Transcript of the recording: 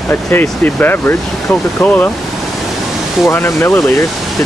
A tasty beverage, Coca-Cola, 400 milliliters. Should